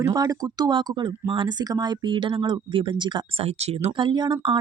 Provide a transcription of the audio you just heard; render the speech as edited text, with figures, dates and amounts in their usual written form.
ഒരുപാട് കുത്തുവാക്കുകളും മാനസികമായ പീഡനങ്ങളും വിപഞ്ചിക സഹിച്ചിരുന്നു. കല്യാണം.